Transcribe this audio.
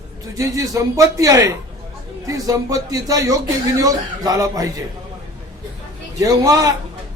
तुझी जी संपत्ती आहे ती संपत्तीचा योग्य विनियोग झाला पाहिजे. जेव्हा